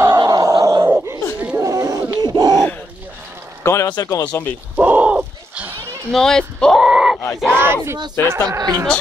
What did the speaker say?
¿Cómo le va a hacer como zombie? No es. Ay, te ves tan pinche.